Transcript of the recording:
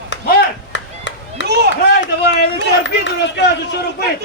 Марк! Грай давай, я не ти арбітру розказуй, що робити!